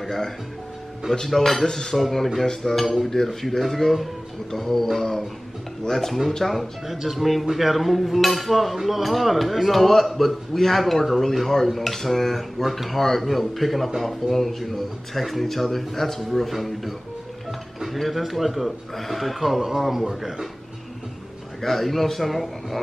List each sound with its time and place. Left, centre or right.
0.0 s speech: centre
1.7 s speech: centre
2.0 s speech: centre
6.4 s a man's voice: centre
11.4 s a man's voice: centre
17.9 s a man's voice: centre
21.5 s a man's voice: centre